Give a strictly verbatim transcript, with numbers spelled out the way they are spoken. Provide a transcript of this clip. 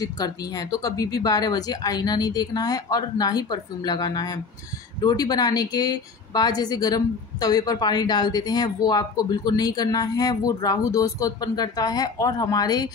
करती हैं। तो कभी भी बारह बजे आईना नहीं देखना है और ना ही परफ्यूम लगाना है। रोटी बनाने के बाद जैसे गर्म तवे पर पानी डाल देते हैं, वो आपको बिल्कुल नहीं करना है। वो राहु दोष को उत्पन्न करता है और हमारे।